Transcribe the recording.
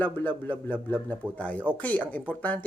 Love, love, love, love, love na po tayo. Okay, ang importante.